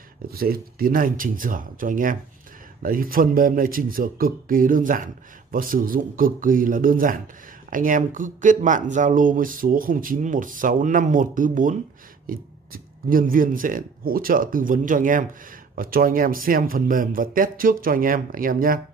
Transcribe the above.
Tôi sẽ tiến hành chỉnh sửa cho anh em. Đấy, phần mềm này chỉnh sửa cực kỳ đơn giản và sử dụng cực kỳ là đơn giản. Anh em cứ kết bạn Zalo với số 09165144 thì nhân viên sẽ hỗ trợ tư vấn cho anh em và cho anh em xem phần mềm và test trước cho anh em nhé.